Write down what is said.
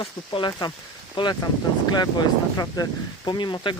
Prostu polecam ten sklep, bo jest naprawdę, pomimo tego,